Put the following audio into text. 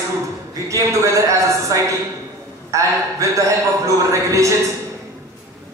Route. We came together as a society and with the help of global regulations.